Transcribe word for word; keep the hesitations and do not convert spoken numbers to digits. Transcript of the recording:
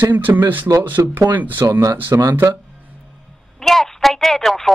Seem to miss lots of points on that, Samantha. Yes, they did, unfortunately.